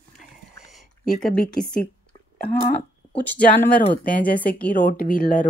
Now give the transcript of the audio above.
ये कभी किसी, हाँ कुछ जानवर होते हैं जैसे कि रोटवीलर।